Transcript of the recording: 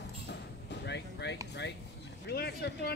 Right, right, right. Relax up front.